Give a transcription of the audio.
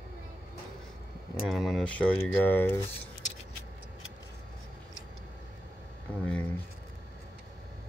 And I'm going to show you guys. I mean,